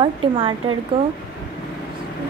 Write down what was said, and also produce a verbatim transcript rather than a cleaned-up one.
और टमाटर को।